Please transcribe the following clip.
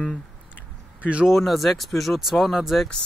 Peugeot 106, Peugeot 206.